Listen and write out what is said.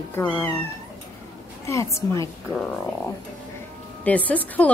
Girl. That's my girl. This is Chloe.